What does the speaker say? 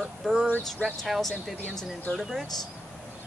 Birds, reptiles, amphibians, and invertebrates.